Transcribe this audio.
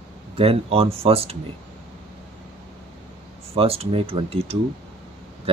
Then on 1st May 22, the